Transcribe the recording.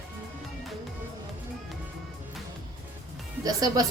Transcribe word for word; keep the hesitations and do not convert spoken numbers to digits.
जसं बस.